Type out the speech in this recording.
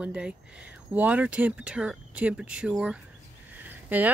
One day. Water temperature, and